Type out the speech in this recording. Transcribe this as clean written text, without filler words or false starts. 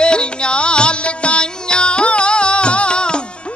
ڈھیریاں لگائیاں۔